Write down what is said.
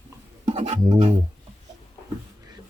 오.